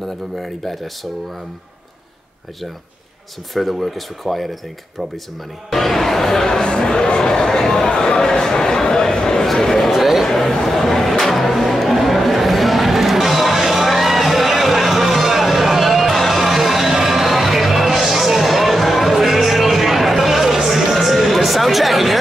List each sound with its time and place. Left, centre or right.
3.5 s speech: centre
5.7 s speech: centre
6.6 s speech: left
9.4 s speech: centre
9.9 s speech: centre
10.2 s speech: centre
10.5 s a sound: centre